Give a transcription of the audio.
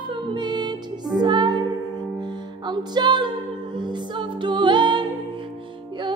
For me to say I'm jealous of the way.